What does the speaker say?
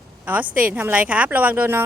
ออสตินทำอะไรครับ ระวังโดนน้อง